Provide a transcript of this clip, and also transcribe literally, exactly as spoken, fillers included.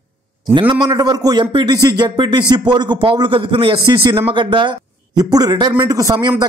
నిన్న మొన్నటి వరకు ఎంపీటీసీ జెడ్పీటీసీ పోరుకు పావులు కదిపిన ఎస్సీసీ నిమ్మగడ్డ ఇప్పుడు రిటైర్మెంట్కు సమయం.